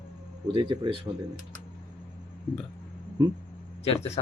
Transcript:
उद्याच्या प्रेसमध्ये नाही. चर्चा.